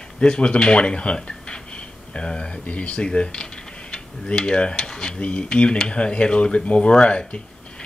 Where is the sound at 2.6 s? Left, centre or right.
Left.